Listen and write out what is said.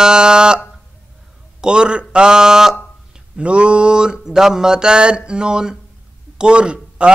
قرآ، نون ضمتين نون، قرآن.